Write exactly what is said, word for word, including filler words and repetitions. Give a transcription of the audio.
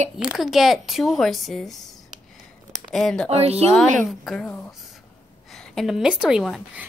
You could get two horses and Or a lot human. of girls. And a mystery one.